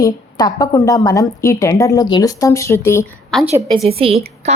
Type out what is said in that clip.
తప్పకుండా మనం ఈ టెండర్లో గెలుస్తాం శృతి అని చెప్పేసేసి.